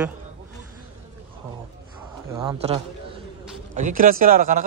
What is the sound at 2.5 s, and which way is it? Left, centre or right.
Speech, centre.